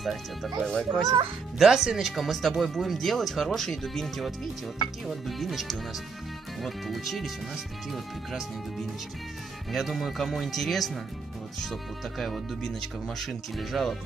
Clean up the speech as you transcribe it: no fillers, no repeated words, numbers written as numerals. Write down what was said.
Ставьте вот такой лайкосик. Да, сыночка, мы с тобой будем делать хорошие дубинки. Вот видите, вот такие вот дубиночки у нас вот получились. У нас такие вот прекрасные дубиночки. Я думаю, кому интересно, вот, чтобы вот такая вот дубиночка в машинке лежала.